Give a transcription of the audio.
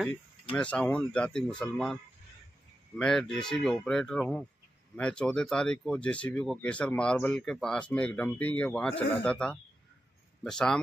मैं साहुन जाति मुसलमान, मैं जेसीबी ऑपरेटर हूँ। मैं 14 तारीख को जेसीबी को केसर मार्बल के पास में एक डंपिंग है, वहाँ चलाता था। मैं शाम।